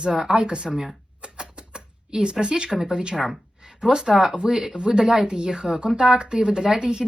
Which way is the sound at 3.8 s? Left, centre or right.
Centre.